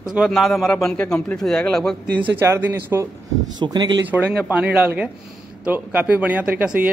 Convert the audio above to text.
उसके बाद नाद हमारा बन के कंप्लीट हो जाएगा। लगभग 3 से 4 दिन इसको सूखने के लिए छोड़ेंगे पानी डाल के, तो काफ़ी बढ़िया तरीका से ये।